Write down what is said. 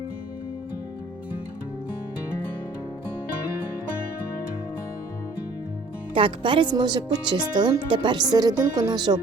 Так, перець ми вже почистили. Тепер в серединку нашого